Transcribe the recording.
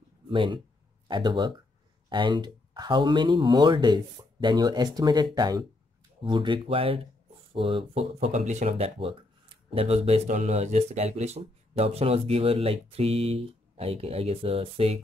men at the work, and how many more days than your estimated time would require for completion of that work. That was based on just the calculation. The option was given like 3, I guess 6.